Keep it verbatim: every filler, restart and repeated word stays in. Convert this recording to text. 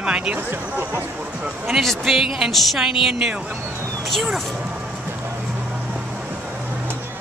Mind you. And it is big and shiny and new and beautiful.